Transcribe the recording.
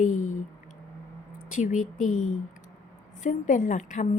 ดี ชีวิตดี ซึ่งเป็นหลักธรรม